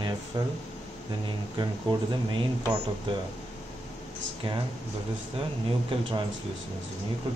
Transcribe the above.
FL, then you can go to the main part of the scan, that is the nuchal translucency. Nuchal